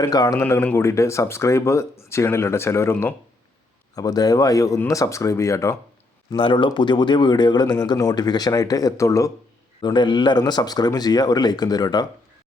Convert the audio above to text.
കാണുന്നുണ്ടെങ്കിലും കൂടിയിട്ട് സബ്സ്ക്രൈബ് ചെയ്യണില്ല കേട്ടോ ചിലവരൊന്നും. അപ്പോൾ ദയവായി ഒന്ന് സബ്സ്ക്രൈബ് ചെയ്യാം കേട്ടോ. എന്നാലുള്ളൂ പുതിയ പുതിയ വീഡിയോകൾ നിങ്ങൾക്ക് നോട്ടിഫിക്കേഷനായിട്ട് എത്തുള്ളൂ. അതുകൊണ്ട് എല്ലാവരും ഒന്ന് സബ്സ്ക്രൈബും ചെയ്യുക, ഒരു ലൈക്കും തരും കേട്ടോ.